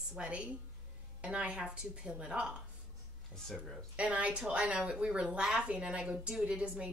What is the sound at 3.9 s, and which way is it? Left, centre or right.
A woman's voice, right.